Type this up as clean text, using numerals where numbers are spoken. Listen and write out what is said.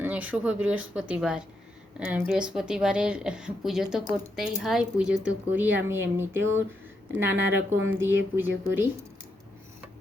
শুভ বৃহস্পতিবার। বৃহস্পতিবারের পুজো তো করতেই হয়, পুজো তো করি আমি, এমনিতেও নানা রকম দিয়ে পুজো করি।